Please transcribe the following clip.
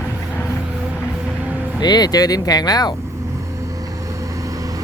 นี่เจอดินแข็งแล้ว